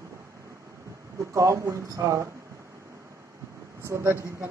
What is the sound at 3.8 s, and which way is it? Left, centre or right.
Speech, right.